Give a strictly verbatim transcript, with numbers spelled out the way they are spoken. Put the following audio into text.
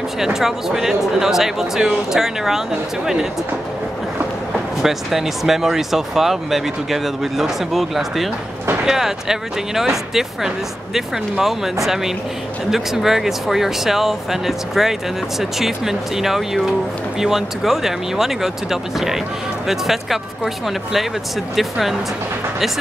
She had troubles with it, and I was able to turn around and to win it. Best tennis memory so far, maybe together with Luxembourg last year? Yeah, it's everything. You know, it's different. It's different moments. I mean, Luxembourg is for yourself, and it's great, and it's achievement. You know, you you want to go there. I mean, you want to go to W T A, but Fed Cup, of course, you want to play, but it's a different. It's a